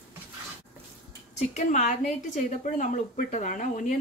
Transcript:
Chicken marinate ചെയ്തപ്പോഴും നമ്മൾ ഉപ്പിട്ടതാണ്. Onion.